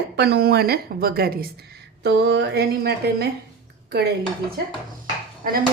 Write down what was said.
પણ હું આને વઘારીશ. તો એની માટે મેં કઢાઈ લીધી છે અને.